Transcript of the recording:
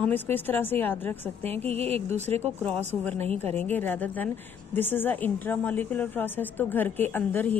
हम इसको इस तरह से याद रख सकते हैं कि ये एक दूसरे को क्रॉस ओवर नहीं करेंगे, rather than this is a intramolecular process, तो घर के अंदर ही।